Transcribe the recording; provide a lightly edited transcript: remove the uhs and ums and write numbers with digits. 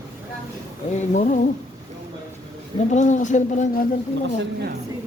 Eh, mura oh. Ano pala nakasale pala yung camera ko. Nakasale nga.